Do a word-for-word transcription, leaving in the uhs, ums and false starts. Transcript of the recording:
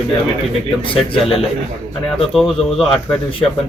Routine एकदम set झालेलं आहे आणि आता तो जवळजवळ आठव्या दिवशी आपण.